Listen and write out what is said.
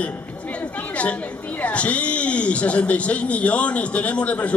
Mentira, mentira. Sí, 66 millones tenemos de presupuesto.